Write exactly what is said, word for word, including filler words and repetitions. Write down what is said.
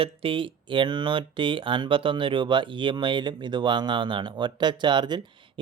ആയിരത്തി എണ്ണൂറ്റി അൻപത്തൊന്ന് രൂപ ഇ എം ഐയിലും ഇത് വാങ്ങാവുന്നതാണ്. ഒറ്റ ചാർജിൽ.